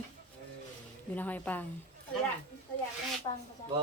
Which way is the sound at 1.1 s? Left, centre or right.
Centre.